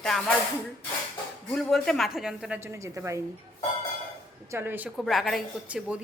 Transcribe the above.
এটা আমার ভুল, ভুল বলতে মাথা যন্ত্রণার জন্য যেতে পারিনি। চলো, এসে খুব রাগারাগি করছে বৌদি।